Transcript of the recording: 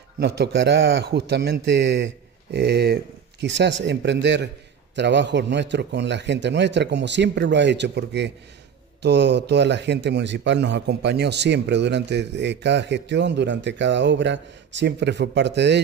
Nos tocará justamente quizás emprender trabajos nuestros con la gente nuestra, como siempre lo ha hecho, porque toda la gente municipal nos acompañó siempre durante cada gestión, durante cada obra, siempre fue parte de.